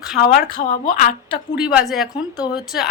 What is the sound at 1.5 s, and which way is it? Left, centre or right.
Speech, centre.